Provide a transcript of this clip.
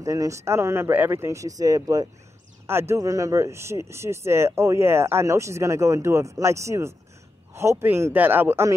And I don't remember everything she said, but I do remember she said, oh yeah, I know she's going to go and do it. Like she was hoping that I would, I mean,